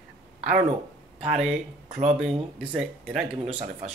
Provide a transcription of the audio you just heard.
I don't know, party, clubbing, they say it not give me no satisfaction.